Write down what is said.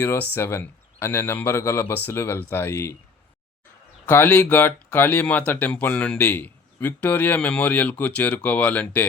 07 అనే నెంబర్ గల బస్సులు వెళ్తాయి. కాళీఘాట్ కాళీమాత టెంపుల్ నుండి విక్టోరియా మెమోరియల్కు చేరుకోవాలంటే.